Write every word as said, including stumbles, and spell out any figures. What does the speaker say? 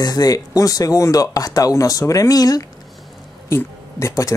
Desde un segundo hasta uno sobre mil. Y después